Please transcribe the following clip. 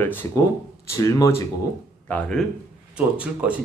치고 짊어지고 나를 쫓을 것이.